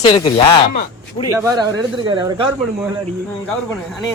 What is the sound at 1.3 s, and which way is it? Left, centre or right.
Speech, centre.